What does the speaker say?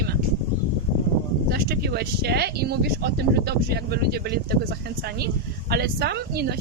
Zaszczepiłeś się i mówisz o tym, że dobrze, jakby ludzie byli do tego zachęcani, ale sam nie nosisz.